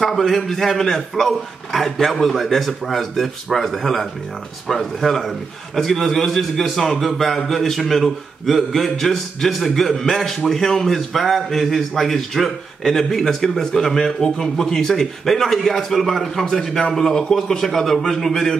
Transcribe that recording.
Top of him just having that flow, that surprised the hell out of me. Surprised the hell out of me. Let's get it, let's go. It's just a good song, good vibe, good instrumental, good, just a good mesh with him, his vibe, his drip, and the beat. Let's get it, let's go. Man, what can you say? Let me know how you guys feel about it in the comment section down below. Of course, go check out the original video.